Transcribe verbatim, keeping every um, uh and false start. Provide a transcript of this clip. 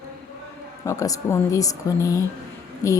ఒక స్పూన్ తీసుకొని ఈ.